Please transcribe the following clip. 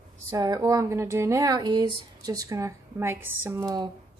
So all I'm going to do now is just going to make some more.